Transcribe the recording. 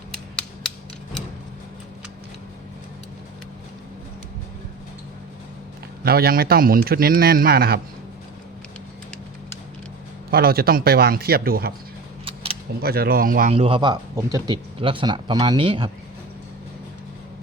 เรายังไม่ต้องหมุนชุดนี้แน่นมากนะครับ เพราะเราจะต้องไปวางเทียบดูครับ ผมก็จะลองวางดูครับว่าผมจะติดลักษณะประมาณนี้ครับ